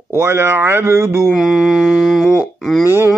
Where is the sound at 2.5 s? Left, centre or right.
Centre.